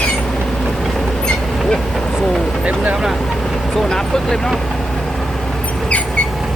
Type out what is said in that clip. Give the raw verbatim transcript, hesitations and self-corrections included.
โอ้โซ่เต็มเลยครับนะโซ่หนาปึ๊กเลยเนาะ